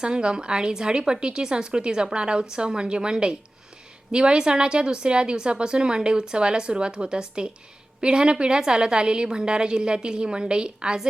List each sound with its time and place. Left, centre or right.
0.0 s a woman's voice: right